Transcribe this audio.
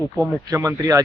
उपमुख्यमंत्री.